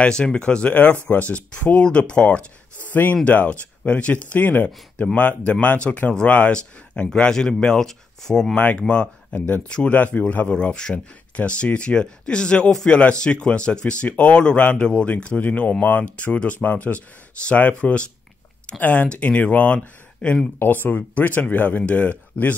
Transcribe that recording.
Rising because the earth crust is pulled apart, thinned out. When it is thinner, the mantle can rise and gradually melt, form magma, and then through that we will have eruption. You can see it here. This is an ophiolite sequence that we see all around the world, including Oman, Troodos Mountains, Cyprus, and in Iran, in also Britain we have in the